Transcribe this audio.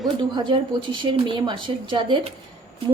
2025-এর মে মাসের যাদের।